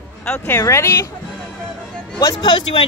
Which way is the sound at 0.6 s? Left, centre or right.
Left.